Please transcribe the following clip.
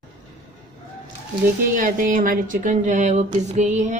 देखिए कहते हैं हमारी चिकन जो है वो पिस गई है।